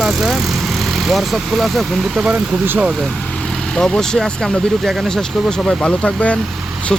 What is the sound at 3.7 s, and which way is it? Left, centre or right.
Speech, centre.